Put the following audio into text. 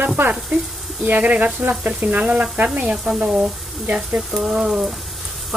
Aparte y agregársela hasta el final a la carne, ya cuando ya esté todo.